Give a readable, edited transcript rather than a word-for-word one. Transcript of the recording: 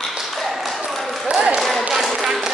Good.